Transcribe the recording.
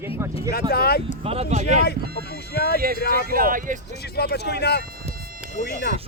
Wracaj! Opóźniaj! Opóźniaj! Brawo! Musisz złapać Kuina! Kuina!